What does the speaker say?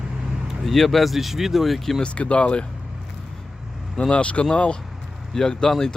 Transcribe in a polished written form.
Є безліч відео, які ми скидали на наш канал, як даний